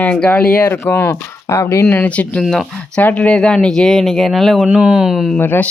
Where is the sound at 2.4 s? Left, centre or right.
Centre.